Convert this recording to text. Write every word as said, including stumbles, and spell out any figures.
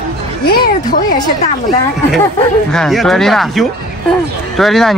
爷爷头也是大牡丹。你看，杜爱丽娜，杜爱丽娜。